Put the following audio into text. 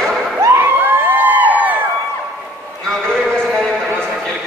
No, creo que casi nadie conoce aquí el